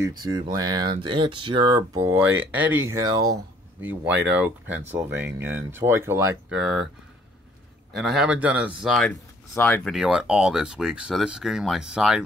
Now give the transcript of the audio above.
YouTube land? It's your boy Eddie Hill, the White Oak, Pennsylvanian toy collector. And I haven't done a side video at all this week, so this is going to be my side.